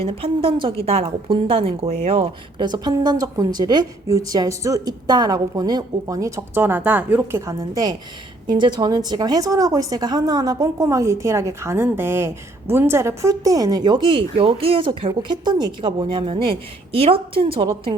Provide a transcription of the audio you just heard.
우리는 판단적이다라고 본다는 거예요. 그래서 판단적 본질을 유지할 수 있다라고 보는 5번이 적절하다. 이렇게 가는데 이제 저는 지금 해설하고 있으니까 하나하나 꼼꼼하게 디테일하게 가는데 문제를 풀 때에는 여기에서 결국 했던 얘기가 뭐냐면은 이렇든 저렇든.